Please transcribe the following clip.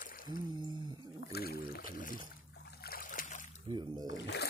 Real pretty. Real nice.